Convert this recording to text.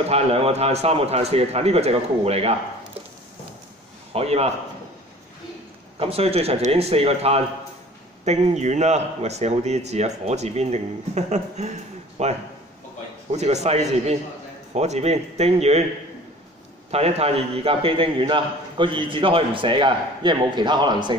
碳、兩個碳、三個碳、四個碳，呢個就係個括弧嚟㗎，可以嘛？咁所以最長條鏈四個碳，丁烷啦，喂，寫好啲字啊，火字邊定？喂，好似個西字邊，火字邊，丁烷，碳一碳二二甲基丁烷啦，個二字都可以唔寫㗎，因為冇其他可能性。